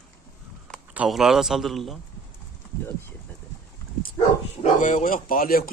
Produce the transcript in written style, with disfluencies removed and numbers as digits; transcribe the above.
Tavuklara da saldırır lan. Ya bir şey etmedi. Buraya koyak bağlayak.